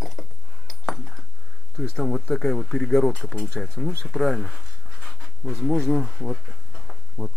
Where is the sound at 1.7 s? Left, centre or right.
Centre.